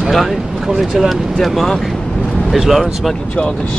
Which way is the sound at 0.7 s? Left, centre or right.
Centre.